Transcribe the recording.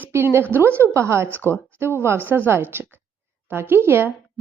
Спільних друзів багацько? Здивувався зайчик. Так і є.